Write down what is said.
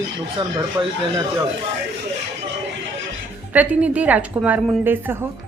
नुकसान भरपाई देण्यात यावी. प्रतिनिधी राजकुमार मुंडेसह.